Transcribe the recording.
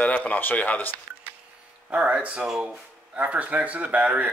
Set up and I'll show you how this. Alright, so after it's connected to the battery, I